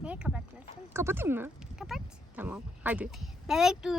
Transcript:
Niye kapatmıyorsun? Kapatayım mı? Kapat. Tamam. Hadi. Bebek.